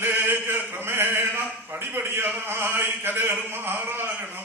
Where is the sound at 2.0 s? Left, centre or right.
Right.